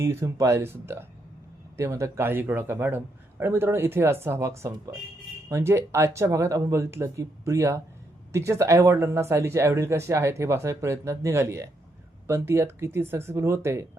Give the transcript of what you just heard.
इथून पळाली सुद्धा. ते म्हणतात, काळजी करू नका मॅडम. आणि मित्रांनो, इथे आजचा भाग संपतोय. म्हणजे आजच्या भागात आपण बघितलं की प्रिया तिच्याच आईवडिलांना सायलीचे आईवडील कसे आहेत हे भासायच्या प्रयत्नात निघाली आहे, पण ती यात किती सक्सेसफुल होते.